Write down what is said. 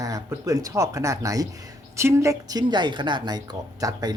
เปื้อนๆ ชอบขนาดไหน ชิ้นเล็กชิ้นใหญ่ขนาดไหนก็จัดไป